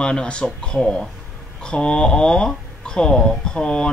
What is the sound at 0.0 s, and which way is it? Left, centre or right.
Speech, centre.